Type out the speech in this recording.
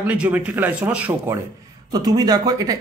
Geometrical isomer show করে। তো তুমি দেখো, এটা।